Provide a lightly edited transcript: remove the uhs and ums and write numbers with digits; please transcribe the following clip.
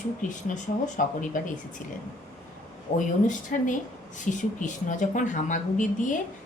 কৃষ্ণ সহ সপরিবারে এসেছিলেন। ওই অনুষ্ঠানে শিশু কৃষ্ণ যখন হামাগুড়ি দিয়ে।